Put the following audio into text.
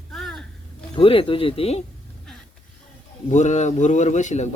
भूर आहे तुझी ती. भूरवर बशील.